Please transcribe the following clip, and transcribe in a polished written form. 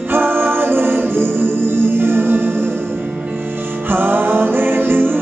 Hallelujah. Hallelujah.